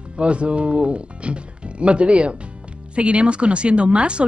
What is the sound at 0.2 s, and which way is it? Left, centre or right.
A woman's voice, right.